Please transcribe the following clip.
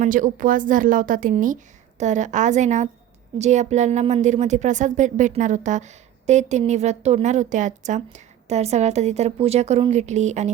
म्हणजे उपवास धरला होता त्यांनी. तर आज आहे ना, जे आपल्याला मंदिरमध्ये प्रसाद भेटणार होता ते त्यांनी व्रत तोडणार होते आजचा. तर सगळ्यात आधी तर पूजा करून घेतली आणि.